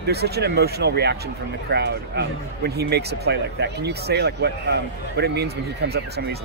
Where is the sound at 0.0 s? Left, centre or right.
Right.